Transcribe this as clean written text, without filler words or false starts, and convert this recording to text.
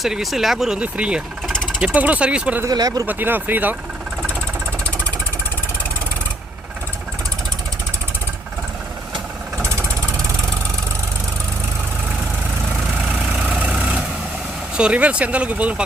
Service labour வந்து ஃப்ரீங்க. எப்போ கூட சர்வீஸ் பண்ணுறதுக்கு லேபர் பார்த்தீங்கன்னா ஃப்ரீ தான். ஸோ ரிவர்ஸ் எந்த அளவுக்கு போகுதுன்னு.